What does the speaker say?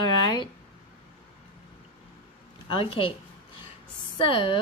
Alright. Okay. So.